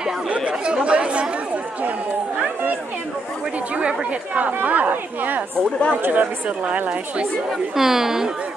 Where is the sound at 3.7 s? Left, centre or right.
Right.